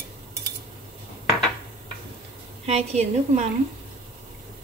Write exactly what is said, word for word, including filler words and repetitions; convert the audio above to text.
Hai thìa nước mắm.